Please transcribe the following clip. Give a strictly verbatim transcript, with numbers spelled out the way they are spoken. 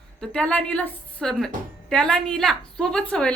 तर त्याला नीला स- त्याला नीला सोबत सवय.